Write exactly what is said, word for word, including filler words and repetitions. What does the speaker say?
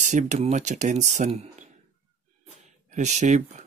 Received much attention. Receive.